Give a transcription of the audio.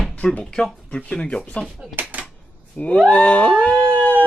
불 못 켜? 불 켜는 게 없어? 우와.